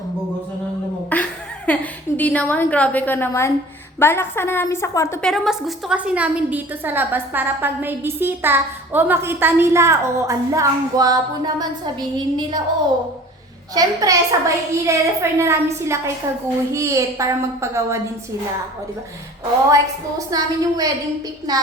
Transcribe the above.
Ang bugaw sana ng lamok. Hindi naman, grabe ka naman. Balak sana namin sa kwarto, pero mas gusto kasi namin dito sa labas para pag may bisita, o makita nila, o ala, ang gwapo naman, sabihin nila, o. Siyempre, sabay i-refer na namin sila kay Kaguhit para magpagawa din sila. O, di ba? O, expose namin yung wedding pic na.